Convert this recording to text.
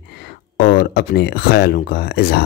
और अपने ख्यालों का इजहार।